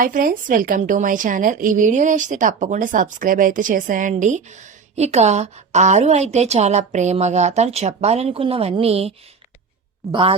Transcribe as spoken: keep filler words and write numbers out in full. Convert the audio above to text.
Hi friends, welcome to my channel. ఈ video నచ్చితే తప్పకుండా సబ్స్క్రైబ్ అయితే చేసేయండి. ఇక ఆరు అయితే చాలా ప్రేమగా తను చెప్పాలనుకున్నవన్నీ బాగా.